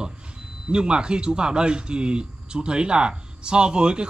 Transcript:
Nhưng mà khi chú vào đây thì chú thấy là so với cái.